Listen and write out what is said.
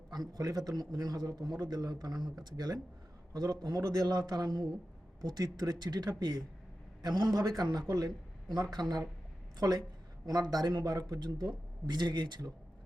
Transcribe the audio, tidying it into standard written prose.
খলিফাতুল মুমিনিন হযরত ওমর রাদিয়াল্লাহু তাআলার কাছে গেলেন। হযরত ওমর রাদিয়াল্লাহু তাআলাহু প্রত্যুত্তরের চিঠিটা পেয়ে এমনভাবে কান্না করলেন, ওনার কান্নার ফলে ওনার দাড়ি মোবারক পর্যন্ত ভিজে গিয়েছিল।